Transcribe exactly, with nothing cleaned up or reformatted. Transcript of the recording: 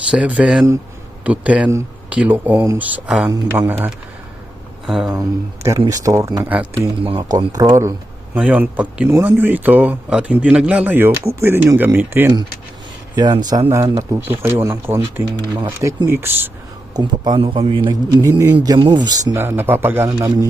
seven to ten kilo ohms ang mga um, thermistor ng ating mga control. Ngayon, pag kinunan nyo ito at hindi naglalayo, po pwede nyo gamitin. Yan, sana natuto kayo ng konting mga techniques kung paano kami nag-ninja moves na napapagana namin.